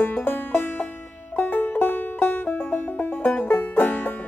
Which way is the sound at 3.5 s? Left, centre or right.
Left.